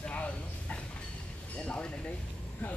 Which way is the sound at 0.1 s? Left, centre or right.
Left.